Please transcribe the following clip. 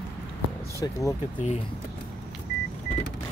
Let's take a look at the